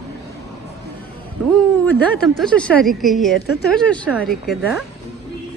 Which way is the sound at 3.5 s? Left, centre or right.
Left.